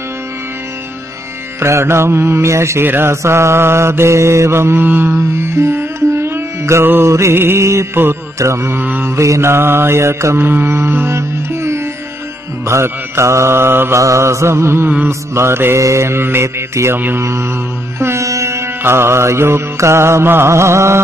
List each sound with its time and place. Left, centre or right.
1.6 s mantra: right
2.8 s mantra: right
3.2 s mantra: right
4.8 s mantra: right
5.1 s music: right
6.8 s mantra: right
7.1 s mantra: right
11.1 s music: right
12.6 s mantra: right
13.9 s mantra: right
17.9 s music: right
18.8 s mantra: right